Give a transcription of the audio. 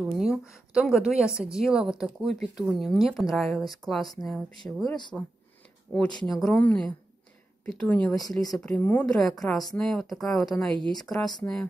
В том году я садила вот такую петунию. Мне понравилось. Классная вообще выросла. Очень огромные. Петуния Василиса Премудрая, красная. Вот такая вот она и есть красная.